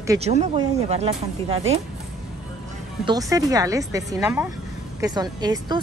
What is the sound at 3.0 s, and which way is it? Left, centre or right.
Speech, centre.